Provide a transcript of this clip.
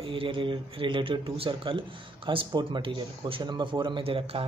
Area related to circle का support material. Question number 4 हमें दे रखा।